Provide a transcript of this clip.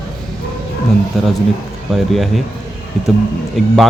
नंतर अजून एक पायरी आहे. इथं एक बाग.